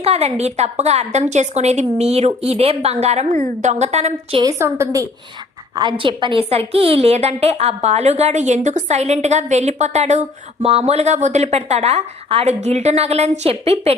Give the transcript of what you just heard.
కాదండి, తప్పుగా అర్థం చేసుకునేది మీరు. ఇదే బంగారం దొంగతనం చేసి ఉంటుంది అని చెప్పనేసరికి, లేదంటే ఆ బాలుగాడు ఎందుకు సైలెంట్గా వెళ్ళిపోతాడు, మామూలుగా వదిలిపెడతాడా? ఆడు గిల్టు నగలని చెప్పి.